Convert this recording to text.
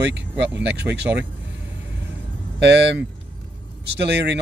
Week. Well, next week, sorry. Still here in